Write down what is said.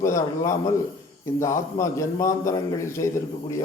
அல்லாமல் இந்த ஆத்மா ஜென்மாந்தரங்களில் செய்திருக்கக்கூடிய.